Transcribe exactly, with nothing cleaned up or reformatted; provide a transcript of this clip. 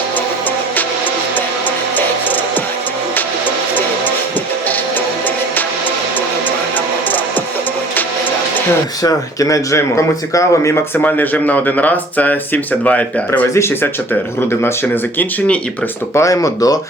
Все, кінець жиму. Кому цікаво, мій максимальний жим на один раз — це сімдесят два і п'ять. При вазі шістдесят чотири. Груди в нас ще не закінчені, і приступаємо до